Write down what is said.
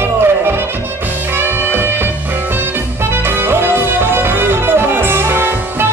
¡Ay, nomás!